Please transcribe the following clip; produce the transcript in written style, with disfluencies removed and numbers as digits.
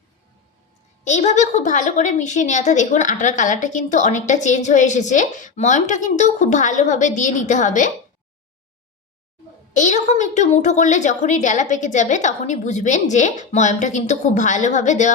এইভাবে খুব ভালো করে মিশিয়ে নেওয়াতে দেখুন আটার কালারটা কিন্তু অনেকটা চেঞ্জ হয়ে এসেছে। ময়মটা কিন্তু খুব ভালোভাবে দিয়ে নিতে হবে। এইরকম একটু মুঠো করলে যখনই ডেলা পেকে যাবে তখনই বুঝবেন যে ময়মটা কিন্তু খুব ভালোভাবে দেওয়া।